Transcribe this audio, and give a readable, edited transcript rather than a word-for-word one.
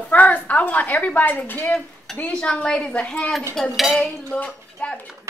First, I want everybody to give these young ladies a hand because they look fabulous.